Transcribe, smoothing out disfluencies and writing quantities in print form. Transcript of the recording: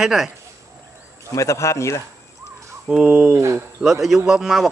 ให้หน่อย ทำไมสภาพนี้ล่ะ โอ้รถอายุมากกว่า